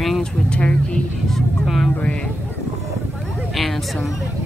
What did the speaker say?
Greens with turkey, some cornbread, and some